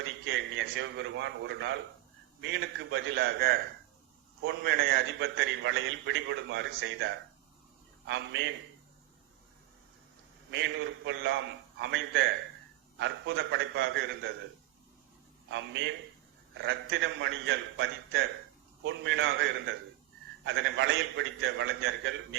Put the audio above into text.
சோதிக்க எண்ணிய சிவபெருமான் ஒரு நாள் மீனுக்கு பதிலாக பொன்மீனை அதிபத்தரின் வலையில் பிடிபடுமாறு செய்தார். அம்மீன் மீனுறுப்பெல்லாம் அமைந்த அற்புத படைப்பாக இருந்தது. அம்மீன் இரத்தின மணிகள் பதித்த பொன்மீனாக இருந்தது. அதனை வலையில் பிடித்த வலைஞர்கள்.